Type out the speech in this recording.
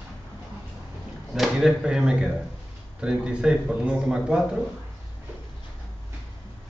De aquí despeje me queda 36 por 1,4.